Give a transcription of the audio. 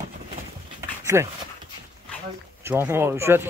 Ushlang. Jonivor ushat.